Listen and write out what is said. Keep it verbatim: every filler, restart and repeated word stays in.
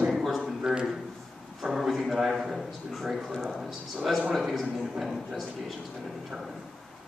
Supreme Court's been very, from everything that I've read, has been very clear on this. So that's one of the things an independent investigation is gonna determine.